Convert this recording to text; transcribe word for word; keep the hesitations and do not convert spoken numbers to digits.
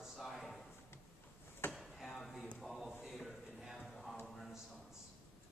Society, have the Apollo Theater, and have the Harlem Renaissance.